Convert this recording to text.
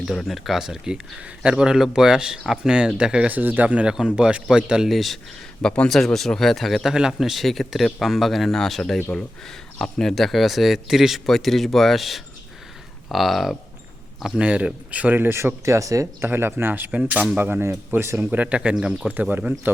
ধরনের কাজ আর কি। এরপর হলো বয়স। আপনি দেখা গেছে যদি আপনার এখন বয়স 45 বা 50 বছর হয়ে থাকে, তাহলে আপনি সেই ক্ষেত্রে পাম বাগানে না আসাটাই ভালো। আপনার দেখা গেছে 30-35 বয়স, আপনার শরীরে শক্তি আছে, তাহলে আপনি আসবেন, পাম বাগানে পরিশ্রম করে টাকা ইনকাম করতে পারবেন।